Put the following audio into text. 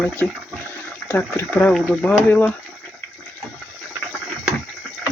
Так, приправу добавила.